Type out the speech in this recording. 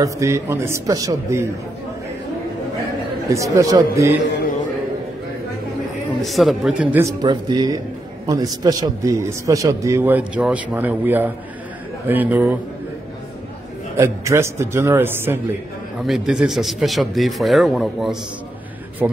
Birthday on a special day. A special day. I'm celebrating this birthday on a special day where George Manneh Weah, you know, addressed the General Assembly. I mean, this is a special day for every one of us. For